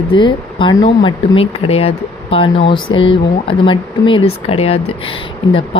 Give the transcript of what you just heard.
பணம் மட்டுமே கிடையாது. பணம், செல்வம் அது மட்டுமே ரிஸ்க் கிடையாது. இந்த.